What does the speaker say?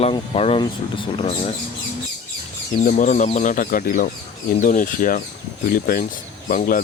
பழம்னு சொல்லிட்டு சொல்கிறாங்க. இந்த மரம் நம்ம நாட்டை காட்டிலும் இந்தோனேஷியா, பிலிப்பைன்ஸ், பங்களாதேஷ்.